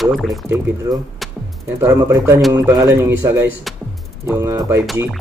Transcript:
Connecting Pedro. Yan, para mapalitan yung pangalan yung isa guys, yung 5G.